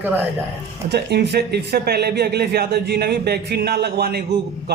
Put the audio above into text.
कराया जाए। अच्छा, इससे पहले भी अखिलेश यादव जी ने भी वैक्सीन ना लगवाने को।